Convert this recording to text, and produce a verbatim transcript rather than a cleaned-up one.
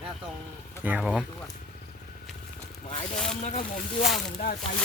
นี่ครับผม หมายเดิมนะครับผมที่ว่าผมได้ไป